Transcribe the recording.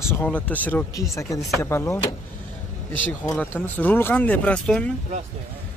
Yaxshi holatda, широкий, saka diska balon. Eshik holatimiz. Rul qanday, простой mi? Простой.